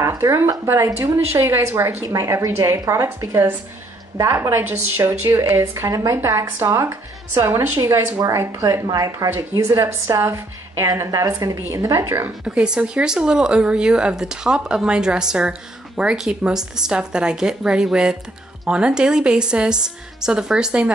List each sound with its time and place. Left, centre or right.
0.0 s a woman's voice: right
2.0 s a woman's voice: right
9.3 s a woman's voice: right
10.9 s a woman's voice: right
12.4 s a woman's voice: centre